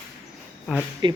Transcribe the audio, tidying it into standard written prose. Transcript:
আর এ।